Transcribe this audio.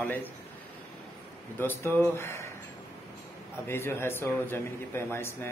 Knowledge. दोस्तों, अभी जो है सो ज़मीन की पैमाइश में।